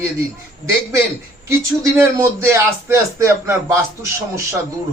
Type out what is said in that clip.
দিন। দেখবেন কিছুদিনের মধ্যে আস্তে আস্তে আপনার বাস্তুর সমস্যা দূর।